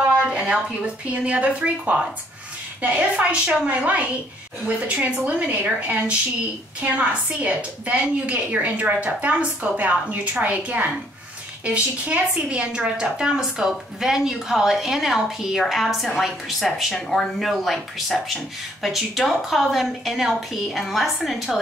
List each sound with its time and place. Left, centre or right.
0.1 s a woman's voice: centre